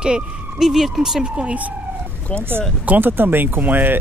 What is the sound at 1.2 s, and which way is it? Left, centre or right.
Speech, right.